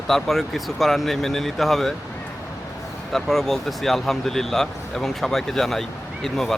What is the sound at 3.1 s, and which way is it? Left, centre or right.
Speech, centre.